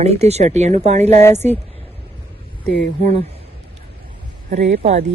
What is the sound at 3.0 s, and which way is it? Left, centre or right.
Speech, centre.